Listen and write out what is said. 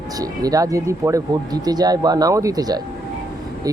এরা যদি পরে ভোট দিতে যায় বা নাও দিতে যায়, এই।